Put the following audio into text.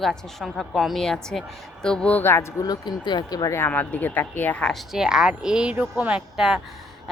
গাছের সংখ্যা কমই আছে, তবুও গাছগুলো কিন্তু একেবারে আমার দিকে তাকিয়ে হাসছে। আর এইরকম একটা